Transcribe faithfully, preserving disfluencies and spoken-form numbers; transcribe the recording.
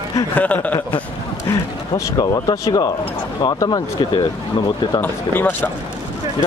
確か私が頭につけて登ってたんですけど。見ました。いら